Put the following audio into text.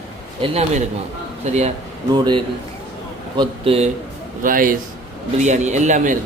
எல்லாமே இருக்குமா. சரியா? நூடுல்ஸ், கொத்து, ரைஸ், பிரியாணி எல்லாமே இருக்கு.